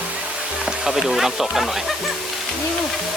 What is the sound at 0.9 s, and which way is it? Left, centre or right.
Speech, centre.